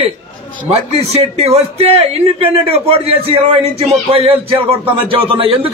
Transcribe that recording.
మద్దిశెట్టి వస్తే ఇండిపెండెంట్ గా పోటీ చేసి 20 నుంచి 30 ఏళ్ళు చీలకొడతానని చెబుతున్నా. ఎందుకు?